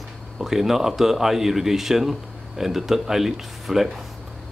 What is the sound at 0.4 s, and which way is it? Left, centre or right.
Speech, centre.